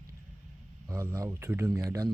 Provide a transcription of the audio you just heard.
Vallahi oturduğum yerden.